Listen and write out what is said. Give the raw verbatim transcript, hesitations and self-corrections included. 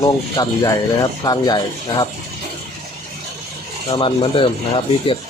โรงกลั่นใหญ่เลยครับคลังใหญ่นะครับ น้ำมันเหมือนเดิมนะครับ บี เจ็ด